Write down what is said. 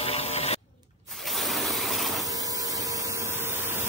(no speech)